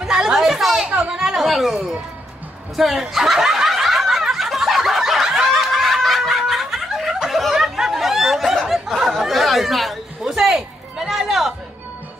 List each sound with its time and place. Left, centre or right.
0.0 s a sound: centre
0.8 s speech: right
1.1 s chatter: centre
2.7 s snicker: centre
8.6 s chatter: centre
10.3 s a sound: centre